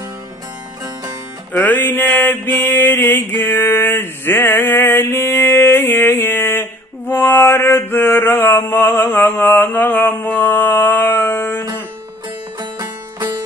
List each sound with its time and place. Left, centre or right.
1.5 s mantra: left
12.5 s music: right